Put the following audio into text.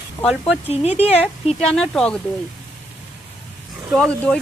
অল্প চিনি দিয়ে ফিটানো টক দই। টক দই।